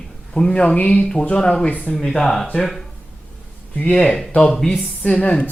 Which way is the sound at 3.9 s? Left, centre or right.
Left.